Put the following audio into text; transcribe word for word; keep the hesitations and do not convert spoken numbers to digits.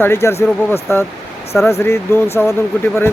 साडेचारशे रोपं बसतात. सरासरी दोन सव्वा दोन कोटीपर्यंत.